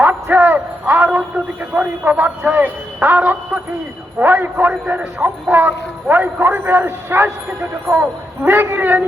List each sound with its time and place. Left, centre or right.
0.0 s a man's voice: right